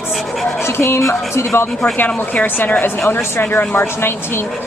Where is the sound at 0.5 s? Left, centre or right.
Left.